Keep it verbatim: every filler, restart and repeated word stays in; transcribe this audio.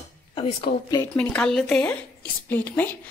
अब इसको प्लेट में निकाल लेते हैं, इस प्लेट में।